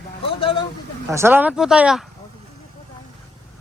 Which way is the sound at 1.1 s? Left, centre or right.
Centre.